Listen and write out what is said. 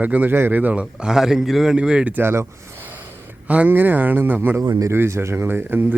ഒന്ന് ഷെയർ ചെയ്തോളൂ, ആരെങ്കിലും വേണ്ടി മേടിച്ചാലോ. അങ്ങനെയാണ് നമ്മുടെ വണ്ടിയുടെ വിശേഷങ്ങൾ. എന്ത്.